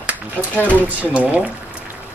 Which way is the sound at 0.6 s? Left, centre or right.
Centre.